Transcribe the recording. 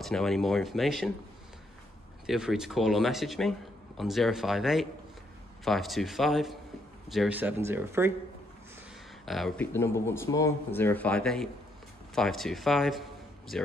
To know any more information, feel free to call or message me on 058 525 0703. Repeat the number once more, 058 525